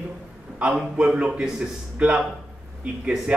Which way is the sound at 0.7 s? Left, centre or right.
Centre.